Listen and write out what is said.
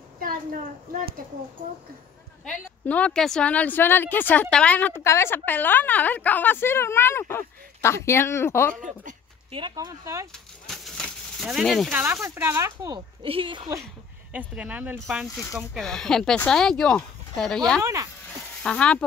No, no te coca. No, que suena, que se te vayan a tu cabeza pelona. A ver cómo va a ser, hermano. Está bien loco. Mira cómo estoy. Ya ven, el trabajo es trabajo. Hijo, estrenando el panty, ¿cómo quedó? Empecé yo, pero ya. Una. Ajá.